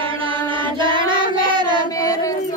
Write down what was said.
जाना मेरा।